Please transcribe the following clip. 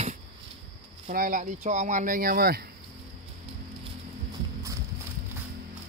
Hôm nay lại đi cho ong ăn đây anh em ơi.